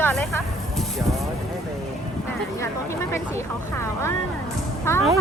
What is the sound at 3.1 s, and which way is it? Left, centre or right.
Speech, centre.